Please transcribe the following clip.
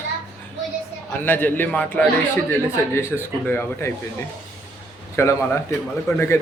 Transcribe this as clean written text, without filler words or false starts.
అన్న జల్దీ మాట్లాడేసి జల్దీ సెట్ చేసేసుకుండే కాబట్టి అయిపోయింది. చలో మళ్ళా తిరుమల కొండకైతే.